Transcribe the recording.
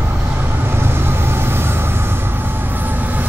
(no speech)